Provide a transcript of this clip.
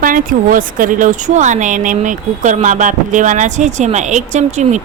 પાણીથી વોશ કરી લઉં છું અને એને મેં કુકરમાં બાફી લેવાના છે, જેમાં 1 ચમચી.